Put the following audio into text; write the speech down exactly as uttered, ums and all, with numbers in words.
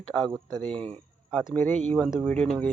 ಆಗುತ್ತದೆ. ಆತ್ಮೀಯರೇ, ಈ ಒಂದು ವಿಡಿಯೋ ನಿಮಗೆ.